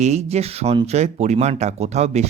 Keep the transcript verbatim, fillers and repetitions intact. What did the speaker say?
এই যে সঞ্চয়ের পরিমাণটা কোথাও বেশি।